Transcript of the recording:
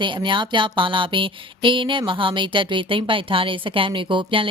အများအပြားပါလာပြီး AA နဲ့မဟာမိတ်တပ်တွေသိမ်းပိုက်ထားတဲ့စခန်းတွေကိုပြန်လ